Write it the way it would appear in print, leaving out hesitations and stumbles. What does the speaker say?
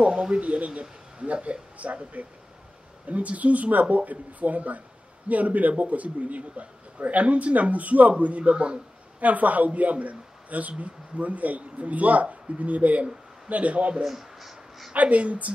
Wɔn wedeɛ no nyɛ pɛ. Nyɛ pɛ. Saa pɛpɛɛpɛ. Ɛno nti sunsum a ɛbɔ abibifoɔ ho ban no, nyɛ ɛno bi na ɛbɔ Kwasi Buroni ho ban. Ɛno nti na mmusuo a buroni bɛbɔ no, ɛmfa haw biara mmrɛ no. Nanso bi buroni mfomsoɔ a bibini bɛyɛ no, na ɛde haw abrɛ no. Adɛn nti?